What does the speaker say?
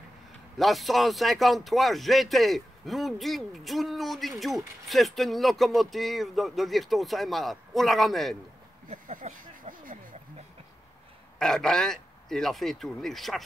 La 153 GT, nom di Djou, nom di Djou, c'è-st-ène locomotive de Virton-Saint-Mard. On la ramène. Èh bin, il a fét toûrner, cha,